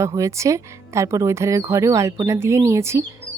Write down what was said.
হয়েছে। তারপর ওই ধারের ঘরেও আলপনা দিয়ে নিয়েছি।